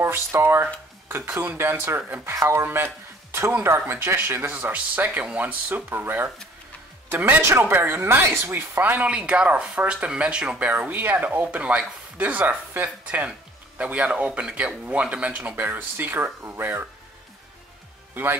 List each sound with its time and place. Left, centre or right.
0.0 s speech: right
2.0 s speech: right
2.3 s speech: right
7.4 s speech: right; by 10.7 s centre
10.9 s speech: right